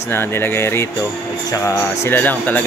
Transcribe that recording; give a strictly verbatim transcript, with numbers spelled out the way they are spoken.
Na nilagay rito at saka sila lang talaga.